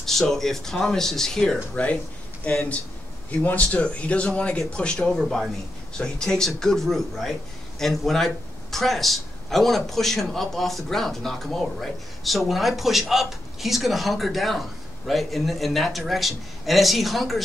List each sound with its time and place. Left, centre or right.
0.0 s a man's voice: centre
3.3 s a man's voice: left; by 17.4 s centre